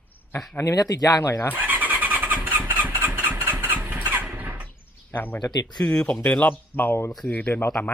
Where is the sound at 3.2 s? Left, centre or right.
Right.